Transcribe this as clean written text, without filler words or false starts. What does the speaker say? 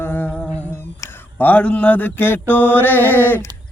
പാടുന്നത് കേട്ടോരേ.